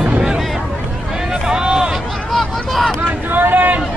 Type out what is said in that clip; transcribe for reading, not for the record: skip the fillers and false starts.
Come on, Jordan!